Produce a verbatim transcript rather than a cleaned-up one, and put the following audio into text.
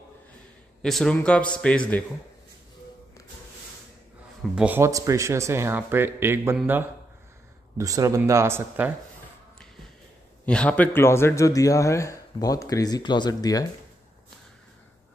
इस रूम का आप स्पेस देखो, बहुत स्पेशियस है। यहाँ पे एक बंदा दूसरा बंदा आ सकता है। यहाँ पे क्लोजेट जो दिया है बहुत क्रेजी क्लोजेट दिया है।